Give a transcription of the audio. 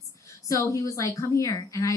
So he was like, come here. And I